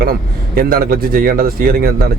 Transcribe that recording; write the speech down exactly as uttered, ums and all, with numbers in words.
എന്താണ് ക്ലച്ച് ചെയ്യേണ്ടത്, സ്റ്റിയറിംഗ് എന്താണ്.